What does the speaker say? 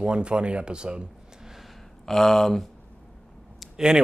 One funny episode. Anyway.